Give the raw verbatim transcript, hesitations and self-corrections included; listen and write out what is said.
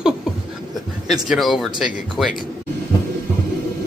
It's gonna overtake it quick.